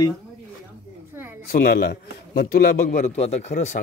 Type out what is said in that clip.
सुनाला. मग तुला बघ बरं, तू आता खरं सांग.